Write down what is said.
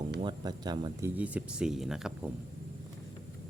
งวดประจำวันที่ 24 นะครับผม